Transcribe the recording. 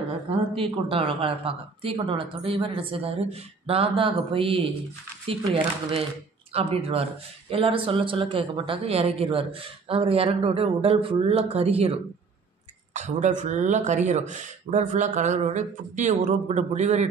தீக்குண்டம் வளர்ப்பாங்க. தீக்குண்டம் வளர்த்தோடனே இவர் என்ன செய்தார், நான் தான் அங்கே போய் தீக்குள்ளே இறங்குவேன் அப்படின்றவார். எல்லோரும் சொல்ல சொல்ல கேட்க மாட்டாங்க, இறங்கிடுவார். அவர் இறங்குனோடனே உடல் ஃபுல்லாக கருகிரும். உடல் ஃபுல்லாக கருகிரும். உடல் ஃபுல்லாக கருகினோடனே புண்ணிய உருவம் கொண்ட முனிவரின்.